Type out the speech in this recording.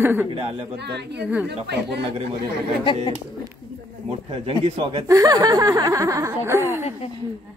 इकडे आल्याबद्दल डफळापूर नगरीमध्ये सगळ्यांचे मोठं जंगी स्वागत.